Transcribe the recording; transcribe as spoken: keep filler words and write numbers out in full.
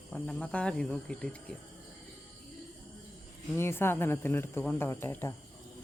പൊന്നമ്മ താഴെ നോക്കിയിട്ടിരിക്കുക. ഇനി ഈ സാധനത്തിനെടുത്ത് കൊണ്ടുപോട്ടെ കേട്ടാ.